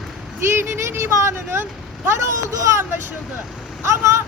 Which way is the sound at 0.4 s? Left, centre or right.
Right.